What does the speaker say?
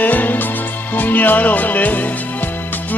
ခုများတော့လေ။